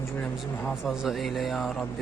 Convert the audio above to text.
Cümlemizi muhafaza eyle ya Rabbi.